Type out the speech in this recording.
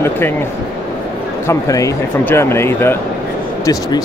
Looking company from Germany that distributes